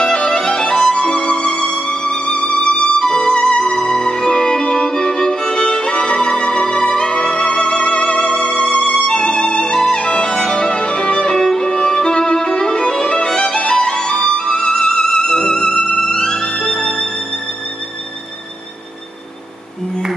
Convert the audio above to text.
(no speech)